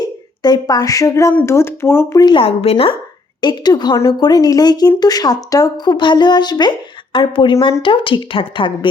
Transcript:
তাই 500 গ্রাম দুধ পুরোপুরি লাগবে না, একটু ঘন করে নিলেই কিন্তু স্বাদটাও খুব ভালো আসবে আর পরিমাণটাও ঠিকঠাক থাকবে।